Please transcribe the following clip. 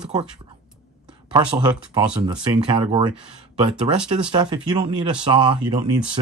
A corkscrew. Parcel hook falls in the same category, but the rest of the stuff, if you don't need a saw, you don't need